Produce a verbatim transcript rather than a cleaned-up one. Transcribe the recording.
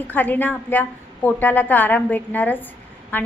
खाली ना आपल्या पोटाला तर आराम भेटणारच. आणि.